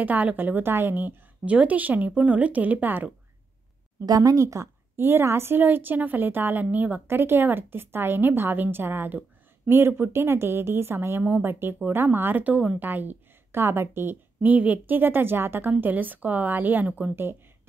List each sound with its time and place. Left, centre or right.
0.0 s a woman's voice: right
4.0 s speech: right
4.9 s a woman's voice: right
7.1 s a woman's voice: right
14.4 s a woman's voice: right